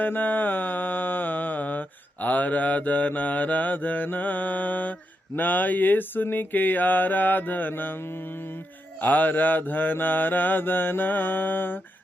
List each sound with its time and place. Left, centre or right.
0.0 s mantra: left